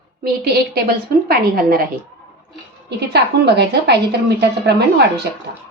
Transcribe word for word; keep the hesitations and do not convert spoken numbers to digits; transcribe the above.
मी इथे एक टेबलस्पून पाणी घालणार आहे. इथे चाखून बघायचं, पाहिजे तर मिठाचं प्रमाण वाढवू शकता.